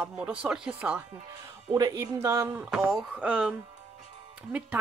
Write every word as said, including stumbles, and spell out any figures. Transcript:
Oder solche Sachen. Oder eben dann auch ähm, mit